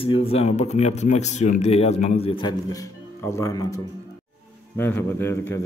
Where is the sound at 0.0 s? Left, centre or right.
Left.